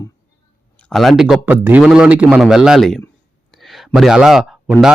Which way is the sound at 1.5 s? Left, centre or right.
Right.